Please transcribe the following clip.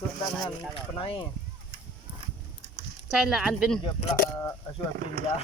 ใช่ละอันเป็น เยอะละช่วยปริญญา.